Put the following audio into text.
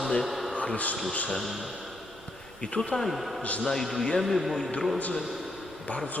Chrystusem. I tutaj znajdujemy, moi drodzy, bardzo